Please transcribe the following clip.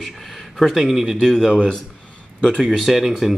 First thing you need to do though is go to your settings and